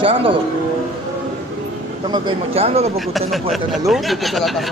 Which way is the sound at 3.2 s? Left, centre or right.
Centre.